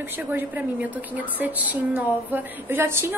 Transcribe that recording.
O que chegou hoje pra mim, minha touquinha de cetim nova. Eu já tinha